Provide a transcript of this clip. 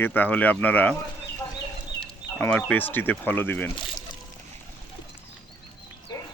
তাহলে আপনারা আমার পেজটিতে ফলো দিবেন।